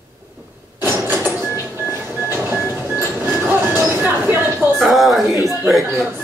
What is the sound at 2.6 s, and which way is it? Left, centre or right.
Train, right.